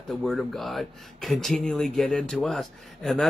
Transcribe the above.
The Word of God continually get into us. And